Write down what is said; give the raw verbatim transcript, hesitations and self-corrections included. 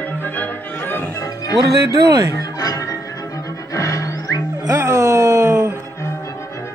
What are they doing? Uh-oh.